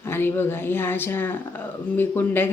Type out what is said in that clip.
आणि बघा, ह्या अशा मी कुंड्या.